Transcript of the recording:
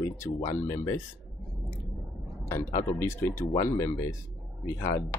21 members, and out of these 21 members, we had